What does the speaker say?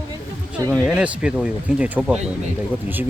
지금 NSP도 이거 굉장히 좁아 보이는데 이것도 22.